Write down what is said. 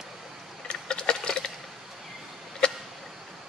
(no speech)